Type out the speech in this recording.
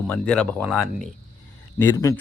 మందిర భవనాన్ని నిర్మించు.